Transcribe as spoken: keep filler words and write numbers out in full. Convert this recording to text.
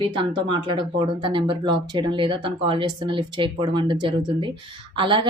తనతో మాట్లాడకపోవడం, తన నెంబర్ బ్లాక్ చేయడం, లేదా తను కాల్ చేస్తున్న లిఫ్ట్ చేయకపోవడం అనేది జరుగుతుంది. అలాగా.